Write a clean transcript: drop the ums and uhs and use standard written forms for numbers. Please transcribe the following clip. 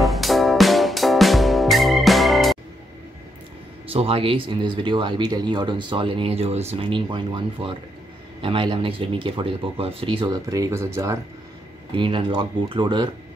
So hi guys, in this video I'll be telling you how to install LineageOS 19.1 for Mi 11X, Redmi K40, the Poco F3. So the prerequisites are, you need to unlock bootloader.